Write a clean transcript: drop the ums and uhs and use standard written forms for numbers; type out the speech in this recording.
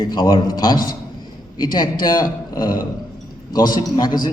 খাবার খাস। এটা একটা গসিপ ম্যাগাজিন।